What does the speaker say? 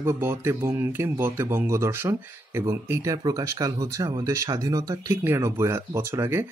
বতে বঙ্কিম, বতে বঙ্গদর্শন, এবং এইটার প্রকাশকাল হচ্ছে আমাদের স্বাধীনতার ঠিক 99 বছর আগে।